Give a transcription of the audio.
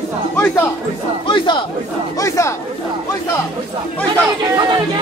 おいさおいさおいさおいさおいさ。